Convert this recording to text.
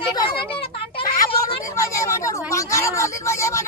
కాపులు నిల్వ చేయమంటాడు, బంగారంలో నిల్వ చేయమంటాడు.